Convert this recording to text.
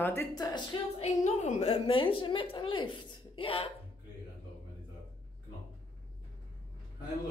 Dit scheelt enorm, mensen, met een lift. Ja. Kleren aan het lopen met die trap. Knap. Ga helemaal.